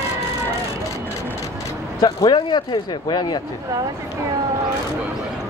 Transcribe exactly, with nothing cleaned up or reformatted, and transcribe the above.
자, 고양이 하트 해주세요. 고양이 하트. 나가실게요.